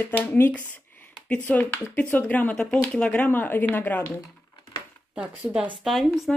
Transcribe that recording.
Это микс 500 грамм, это полкилограмма винограду. Так, сюда ставим, значит.